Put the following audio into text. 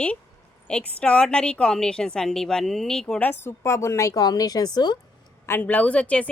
Extraordinary combinations అండి ఇవన్నీ కూడా, సూపర్ ఉన్నాయి combinations. And blouse వచ్చేసి.